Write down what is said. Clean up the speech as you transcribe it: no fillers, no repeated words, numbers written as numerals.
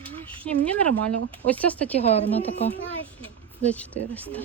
Ні, мені нормально. Ось ця, кстати, гарна така. За 400.